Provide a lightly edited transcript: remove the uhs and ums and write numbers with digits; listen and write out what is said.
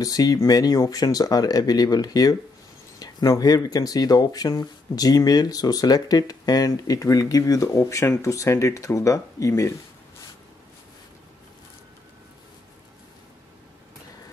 See, many options are available here. Now here we can see the option Gmail, so select it and it will give you the option to send it through the email.